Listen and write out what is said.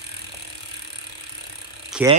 Okay.